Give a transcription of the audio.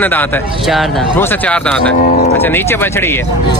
दांत है? चार दांत। मुँह से चार दांत है। अच्छा, नीचे बछड़ी है।